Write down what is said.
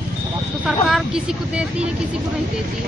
तो सरकार किसी को देती है, किसी को नहीं देती है।